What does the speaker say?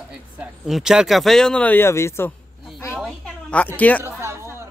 Exacto. Un chal café yo no lo había visto. Ah, ¿quién?